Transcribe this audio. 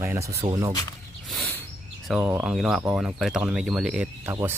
Kaya nasusunog. So ang ginawa ko, nagpalit ako ng medyo maliit, tapos.